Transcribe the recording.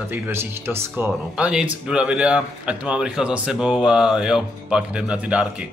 Na těch dveřích to sklo, no. A nic, jdu na videa, ať to mám rychle za sebou a jo, pak jdem na ty dárky.